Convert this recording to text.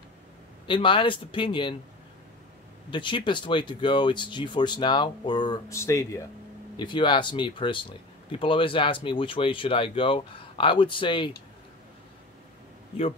In my honest opinion, the cheapest way to go is GeForce Now or Stadia, if you ask me personally. People always ask me which way should I go. I would say you're